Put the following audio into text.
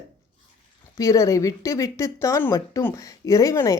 பிறரை விட்டு விட்டுத்தான் மட்டும் இறைவனை.